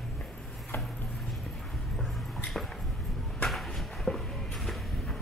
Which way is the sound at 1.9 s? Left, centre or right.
Centre.